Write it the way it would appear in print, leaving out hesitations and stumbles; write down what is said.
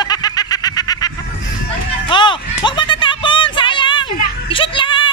Oh, huwag matatapon, sayang. I-shoot lahat.